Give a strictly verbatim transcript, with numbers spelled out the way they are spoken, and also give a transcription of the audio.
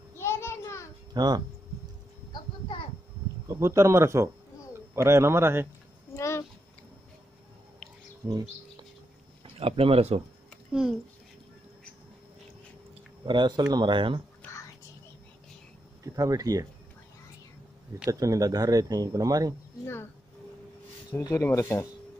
ये लेना। हाँ। कबूतर। कबूतर मरसो पर ना मरा है। ना। हम्म अपने मरसो। हम्म। पर असल न मरा है ना। किथा बैठी है ये? चचू दा घर रहे थे, इनको न मारी? ना। चोरी चोरी मरसे।